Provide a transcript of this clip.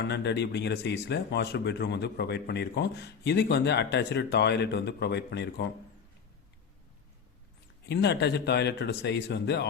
12 அடி அப்படிங்கிற சைஸில் மாஸ்டர் பெட்ரூம் வந்து ப்ரொவைட் பண்ணியிருக்கோம். இதுக்கு வந்து அட்டாச்சு டாய்லெட் வந்து ப்ரொவைட் பண்ணியிருக்கோம். இந்த அட்டாச்சு டாய்லெட்டோட சைஸ் வந்து